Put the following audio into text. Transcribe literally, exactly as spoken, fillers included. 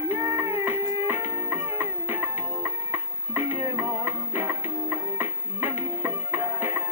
Biemon.